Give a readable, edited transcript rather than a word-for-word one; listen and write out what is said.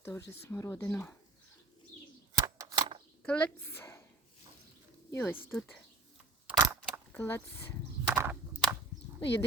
Тоже смородину. Клац. І ось тут клац. Ну, єдине.